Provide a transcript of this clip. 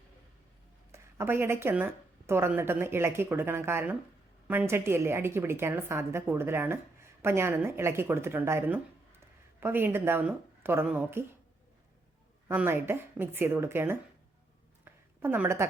അപ്പോൾ ഇടയ്ക്കൊന്ന് തുറന്നിട്ടൊന്ന് ഇളക്കി കൊടുക്കണം. കാരണം മൺചട്ടിയല്ലേ, അടുക്കി പിടിക്കാനുള്ള സാധ്യത കൂടുതലാണ്. അപ്പോൾ ഞാനൊന്ന് ഇളക്കി കൊടുത്തിട്ടുണ്ടായിരുന്നു. അപ്പോൾ വീണ്ടും എന്താ ഒന്ന് തുറന്ന് നോക്കി നന്നായിട്ട് മിക്സ് ചെയ്ത് കൊടുക്കുകയാണ്. അപ്പം നമ്മുടെ